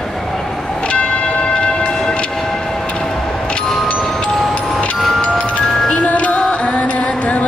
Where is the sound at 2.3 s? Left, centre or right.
Centre.